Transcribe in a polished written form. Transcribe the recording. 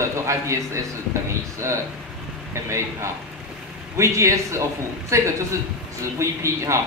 就 IDSS 等于12 mA 啊。VGS of 这个就是指 VP 哈。